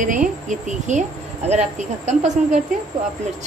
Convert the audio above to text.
रहे हैं, ये तीखी है। अगर आप तीखा कम पसंद करते हैं तो आप मिर्च।